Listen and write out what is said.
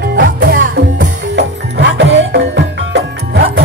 Ya.